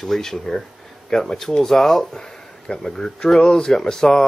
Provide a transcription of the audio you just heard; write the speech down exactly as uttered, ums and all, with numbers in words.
Here. Got my tools out, got my drills, got my saw.